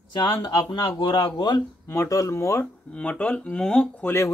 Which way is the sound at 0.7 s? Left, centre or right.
Left.